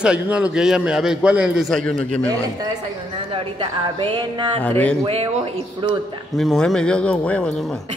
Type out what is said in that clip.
Desayuno lo que ella me... A ver, ¿cuál es el desayuno que me va? Él está desayunando ahorita avena, 3 huevos y fruta. Mi mujer me dio 2 huevos nomás.